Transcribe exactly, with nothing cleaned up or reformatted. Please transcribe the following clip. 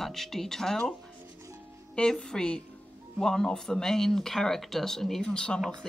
Such detail. Every one of the main characters and even some of the